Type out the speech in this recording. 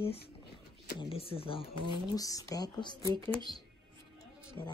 And this is a whole stack of stickers that